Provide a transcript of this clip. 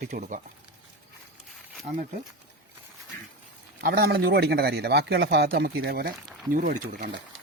ഒട്ടിച്ചു കൊടുക്കുക. എന്നിട്ട് അവിടെ നമ്മൾ ഞുറു അടിക്കേണ്ട കാര്യമില്ല. ബാക്കിയുള്ള ഭാഗത്ത് നമുക്ക് ഇതേപോലെ ഞുറു അടിച്ചു കൊടുക്കണ്ടേ.